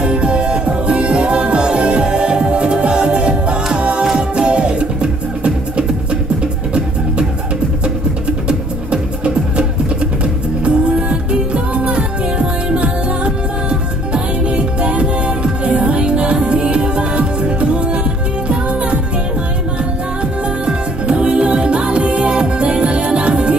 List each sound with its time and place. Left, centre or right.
0.0 s music: right
7.8 s music: right
20.6 s music: right